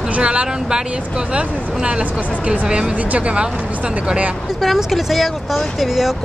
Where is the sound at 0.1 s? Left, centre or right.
Right.